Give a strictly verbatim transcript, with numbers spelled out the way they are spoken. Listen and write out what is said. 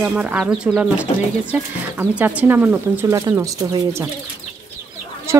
আমার আরও চুলা নষ্ট হয়ে গেছে। আমি চাচ্ছি না আমার নতুন চুলাটা নষ্ট হয়ে যাক।